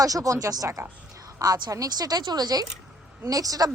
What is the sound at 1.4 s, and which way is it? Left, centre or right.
Speech, right.